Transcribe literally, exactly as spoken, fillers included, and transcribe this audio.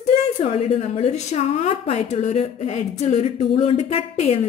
Crystalline solid നമ്മളൊരു ഷാർപ്പായിട്ടുള്ള ഒരു എഡ്ജുള്ള ഒരു ടൂൾ കൊണ്ട് കട്ട് ചെയ്യാന്ന്.